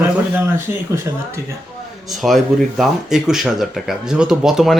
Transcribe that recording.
দাম আছে 21,000 টাকা। 6 ভরির দাম 21,000 টাকা। যেহেতু বর্তমানে।